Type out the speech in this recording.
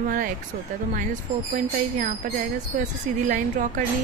हमारा एक्स होता है। तो -4.5 यहाँ पर जाएगा, इसको ऐसे सीधी लाइन ड्रॉ करनी।